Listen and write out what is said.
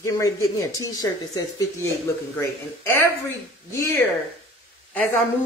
Getting ready to get me a t-shirt that says 58 looking great. And every year, as I move